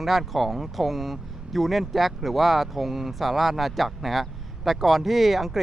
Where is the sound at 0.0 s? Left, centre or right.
Centre.